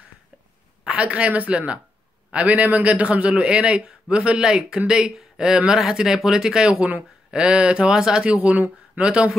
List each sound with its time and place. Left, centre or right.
0.8 s a man's voice: right
8.4 s a man's voice: right